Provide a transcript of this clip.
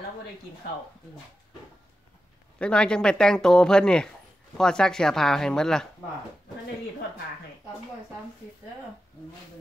เราบ่ได้กินข้าว จักหน่อยจังไปแต่งตัวเพิ่นนี่ พ่อซักเสื้อผ้าให้หมดละ บ่ มันได้รีดทอดผ้าให้ 330 เด้อ